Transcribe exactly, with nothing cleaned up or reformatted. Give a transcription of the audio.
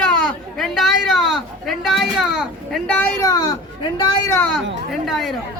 ரெண்டாயிரம் ரெண்டாயிரம் ரெண்டாயிரம் ரெண்டாயிரம் ரெண்டாயிரம்.